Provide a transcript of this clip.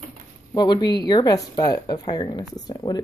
What would be your best bet of hiring an assistant? Would it